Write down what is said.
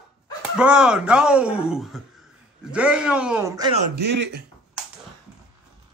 Bro, no. Damn, they done did it.